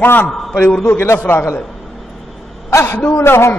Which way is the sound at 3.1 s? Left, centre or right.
Left.